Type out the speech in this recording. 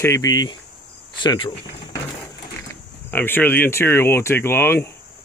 KB Central. I'm sure the interior won't take long.